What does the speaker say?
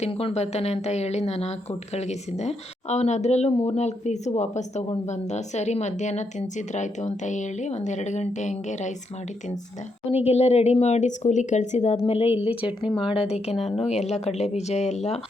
ತಿನ್ಕೊಂಡು ಬರ್ತಾನೆ ಅಂತ ಹೇಳಿ ನಾನು ಹಾಕಿ ಕೊಟ್ಟು ಕಳಗಿಸಿದ್ದೆ. ಅವನು ಅದರಲ್ಲೂ 3-4 ಪೀಸು ವಾಪಸ್ ತೊಗೊಂಡು ಬಂದ. ಸರಿ, ಮಧ್ಯಾಹ್ನ ತಿನ್ನಿಸಿದ್ರಾಯ್ತು ಅಂತ ಹೇಳಿ 1-2 ಗಂಟೆ ಹಂಗೆ ರೈಸ್ ಮಾಡಿ ತಿನ್ನಿಸಿದೆ. ಅವನಿಗೆಲ್ಲ ರೆಡಿ ಮಾಡಿ ಸ್ಕೂಲಿಗೆ ಕಳಿಸಿದಾದ್ಮೇಲೆ ಇಲ್ಲಿ ಚಟ್ನಿ ಮಾಡೋದಕ್ಕೆ ನಾನು ಎಲ್ಲ ಕಡಲೆ ಬೀಜ ಎಲ್ಲ.